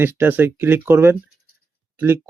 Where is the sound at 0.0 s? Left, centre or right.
Right.